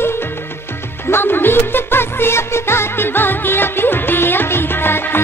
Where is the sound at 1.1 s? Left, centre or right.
Left.